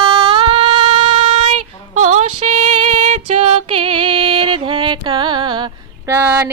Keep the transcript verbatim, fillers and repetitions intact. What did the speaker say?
ও সে চোখের দেখা প্রাণ।